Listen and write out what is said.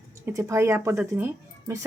याचे फळ या पद्धतीने मी.